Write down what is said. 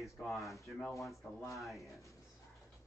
Is gone. Jamel wants the Lions.